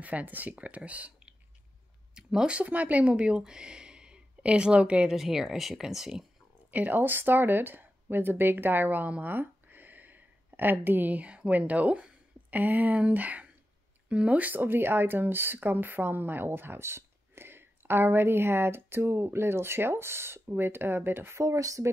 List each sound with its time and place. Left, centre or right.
0.0 s speech: right
2.1 s a woman's voice: centre
5.1 s speech: centre
6.7 s speech: right
20.4 s speech: right
21.4 s speech: right